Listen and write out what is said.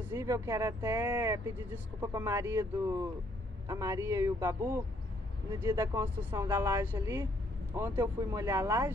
Inclusive, eu quero até pedir desculpa para a Maria e o Babu, no dia da construção da laje ali. Ontem eu fui molhar a laje.